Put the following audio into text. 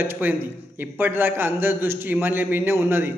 గడిచిపోయింది. ఇప్పటిదాకా అందరి దృష్టి ఇమాన్యుయల్ మీదనే ఉన్నది.